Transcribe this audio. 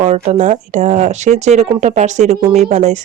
পরোটা না, এটা সে যেরকমটা পারছে এরকমই বানাইছে।